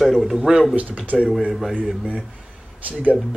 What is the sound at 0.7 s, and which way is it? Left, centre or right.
Speech, right.